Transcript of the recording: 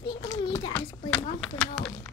I think I'll need to ask my mom for help.